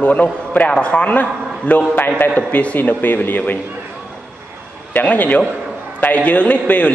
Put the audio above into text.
នោះព្រះអរហន្តណា លោកតែងតែទំពាស៊ីនៅពេលវេលាវិញ ចឹងណាញាតិញោម។ តែយើងនេះពេល